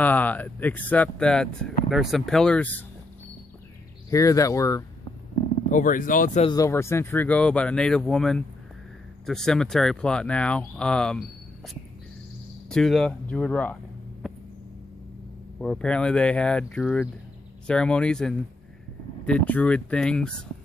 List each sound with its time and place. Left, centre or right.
0.0 s speech: centre
4.1 s speech: centre
5.7 s speech: left
6.4 s speech: centre
14.2 s hum: centre
15.6 s speech: centre